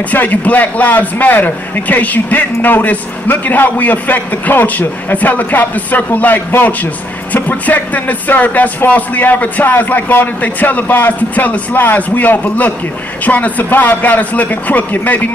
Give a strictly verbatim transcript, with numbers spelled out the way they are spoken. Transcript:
Tell you Black Lives Matter. In case you didn't notice, look at how we affect the culture as helicopters circle like vultures. To protect and to serve, that's falsely advertised, like all that they televise to tell us lies. We overlook it. Trying to survive got us living crooked. Maybe.